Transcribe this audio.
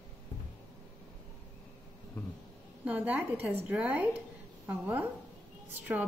Now that it has dried, our strawberry.